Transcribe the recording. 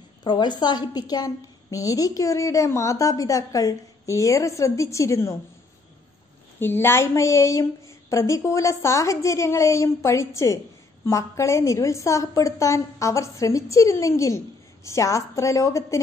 പ്രോത്സാഹിപ്പിക്കാൻ മേരി ക്യൂറിയുടെ മാതാപിതാക്കൾ ഏറെ ശ്രദ്ധിച്ചിരുന്നു. ഇല്ലായ്മയെയും പ്രതികൂല സാഹചര്യങ്ങളെയും പഴിച്ച് മക്കളെ നിരുത്സാഹപ്പെടുത്താൻ അവർ ശ്രമിച്ചിരുന്നെങ്കിൽ ശാസ്ത്രലോകത്തിന്